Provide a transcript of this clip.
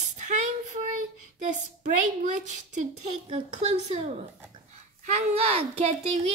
It's time for this brave witch to take a closer look. Hang on, Kathy.